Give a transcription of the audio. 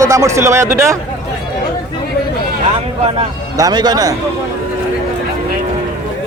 দাম উঠছিল ভাইয়া দুটা? দামই কয় না।